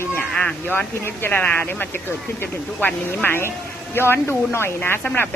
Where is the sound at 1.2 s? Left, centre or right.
Left.